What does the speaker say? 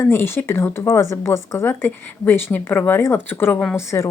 І ще підготувала, забула сказати, вишні проварила в цукровому сиропі.